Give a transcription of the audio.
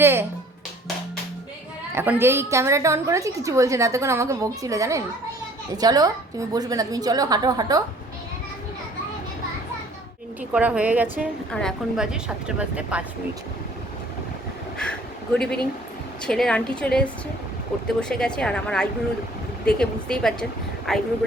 এখন যেই ক্যামেরাটা অন করেছি কিছু বলছে না, এতক্ষণ আমাকে বকছিল জানেন, যে চলো তুমি বসবে না, তুমি চলো হাঁটো হাঁটো। প্রিন্টই করা হয়ে গেছে, আর এখন বাজে 7টা বাজতে 5 minute. Good evening. ছেলের আন্টি চলে এসেছে, পড়তে বসে গেছে। আর আমার আইব্রু দেখে বুঝতেই পারছেন, আইব্রু।